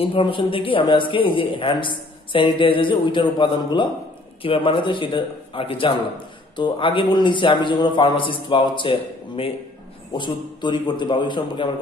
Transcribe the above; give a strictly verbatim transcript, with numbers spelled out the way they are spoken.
Information থেকে আমি আজকে এই যে হ্যান্ড স্যানিটাইজার যে ওইটার উপাদানগুলো কিভাবে বানাতে সেটা আর কি জানলাম। তো আগে বলে নিচ্ছি, আমি যে কোনো ফার্মাসিস্ট বা হচ্ছে ওষুধ তৈরি করতে বা ওই সম্পর্কে আমার।